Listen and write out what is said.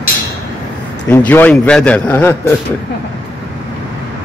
Enjoying weather, huh?